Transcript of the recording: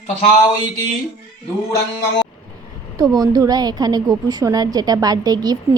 তথা বৈতি দূরঙ্গম। তো বন্ধুরা, এখানে গোপু সোনার যেটা বার্থডে গিফট।